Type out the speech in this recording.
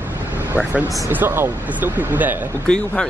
Reference. It's not old, there's still people there. Well, Google apparently